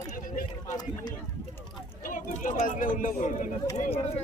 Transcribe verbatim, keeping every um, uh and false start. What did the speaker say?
বাজলে উঠলে।